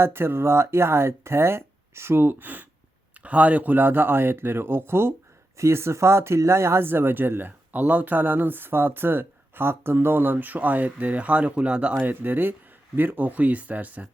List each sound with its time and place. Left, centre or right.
0.0 s speech: right
6.8 s speech: right
11.9 s speech: right